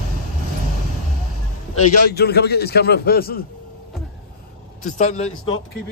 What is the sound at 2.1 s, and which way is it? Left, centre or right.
A man's voice, left.